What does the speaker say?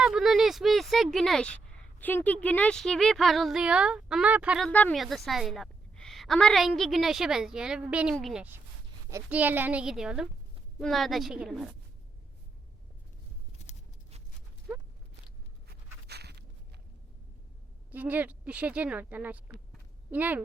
Bunun ismi ise Güneş. Çünkü güneş gibi parıldıyor ama parıldamıyor da sayılır. Ama rengi güneşe benziyor. Yani benim güneş. Evet, diğerlerine gidiyorum. Bunları da çekelim. Ginger, düşeceksin oradan aşkım. İner misin?